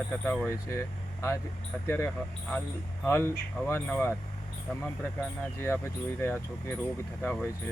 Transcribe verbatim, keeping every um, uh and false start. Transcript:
થતા હોય છે. આજ અત્યારે હાલ હાલ અવારનવાર તમામ પ્રકારના જે આપણે જોઈ રહ્યા છો કે રોગ થતા હોય છે.